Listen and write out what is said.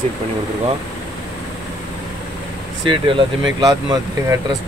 Seat பண்ணி கொடுத்துருக்கோம். சீட்டு எல்லாத்தையுமே கிளாத் மாற்றி ஹெட்ரஸ்ட்.